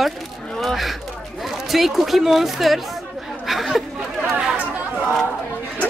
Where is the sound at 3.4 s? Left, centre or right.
Centre.